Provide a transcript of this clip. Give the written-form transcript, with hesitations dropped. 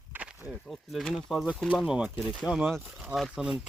Evet, ot ilacını fazla kullanmamak gerekiyor ama arsanın